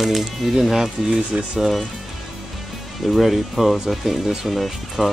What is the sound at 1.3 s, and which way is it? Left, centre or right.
Speech, right.